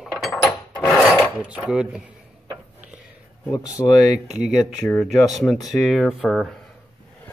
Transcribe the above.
It's good. Looks like you get your adjustments here for